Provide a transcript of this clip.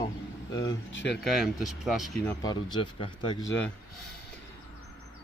Ćwierkają też ptaszki na paru drzewkach, także.